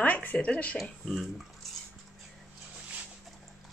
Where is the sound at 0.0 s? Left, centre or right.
Left.